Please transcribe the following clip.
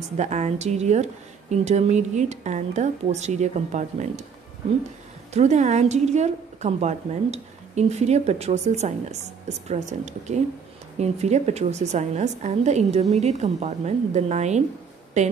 The anterior, intermediate and the posterior compartment. Through the anterior compartment, inferior petrosal sinus is present. Okay, inferior petrosal sinus, and the intermediate compartment, the 9, 10